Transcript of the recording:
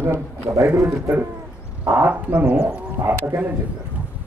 బైబిల్లో చెప్తారు, ఆత్మను ఆర్పకండి అని చెప్పారు.